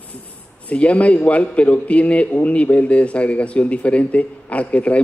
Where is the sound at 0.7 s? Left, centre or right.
Left.